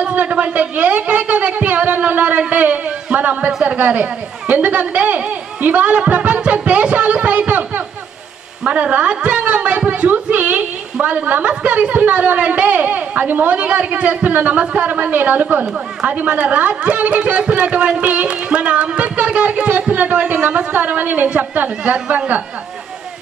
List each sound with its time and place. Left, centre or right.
0.0 s a man's voice: right
14.9 s a man's voice: right
20.8 s a man's voice: right